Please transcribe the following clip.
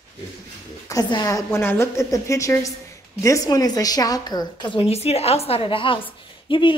Because when I looked at the pictures, this one is a shocker. Because when you see the outside of the house, you be